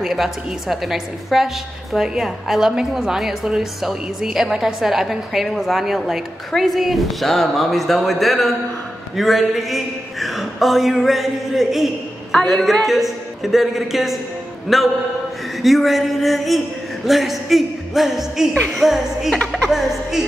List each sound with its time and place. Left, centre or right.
0.0 s a woman's voice: centre
18.5 s music: centre
18.8 s a woman's voice: centre